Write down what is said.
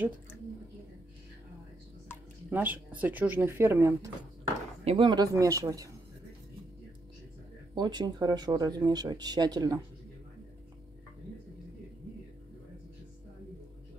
Наш сычужный фермент. И будем размешивать. Очень хорошо размешивать, тщательно.